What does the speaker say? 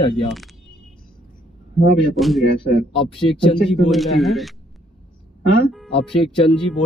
आ गया। हाँ भैया, पहुंच गया सर। अभिषेक चंद जी बोल रहे हैं। हाँ। अभिषेक चंद जी बोल।